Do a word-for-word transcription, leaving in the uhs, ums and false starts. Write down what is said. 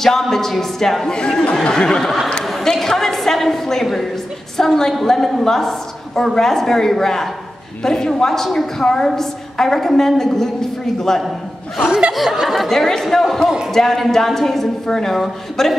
Jamba Juice down there. They come in seven flavors, some like lemon lust or raspberry wrath. But if you're watching your carbs, I recommend the gluten-free glutton. There is no hope down in Dante's Inferno, but if